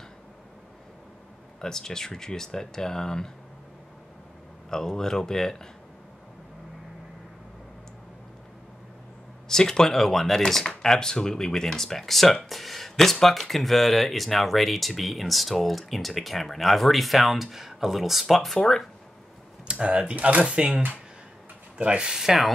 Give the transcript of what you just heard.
Let's just reduce that down a little bit. 6.01, that is absolutely within spec. So this buck converter is now ready to be installed into the camera. Now I've already found a little spot for it. The other thing that I found